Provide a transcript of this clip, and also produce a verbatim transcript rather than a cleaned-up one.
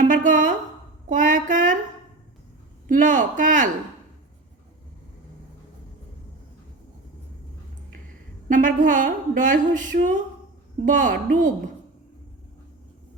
Number গ কয়াকার ল কাল। Number ঘ ডয় হস্যু ব ডুব।